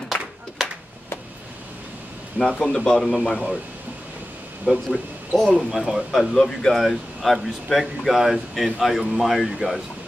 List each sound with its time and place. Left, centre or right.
0.1 s a sound: left
2.6 s speech: centre
4.6 s speech: centre
5.6 s speech: centre
6.1 s speech: centre
6.8 s speech: centre